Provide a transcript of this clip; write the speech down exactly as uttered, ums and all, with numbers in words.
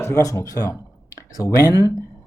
들어갈 수는 없어요. 그래서 when.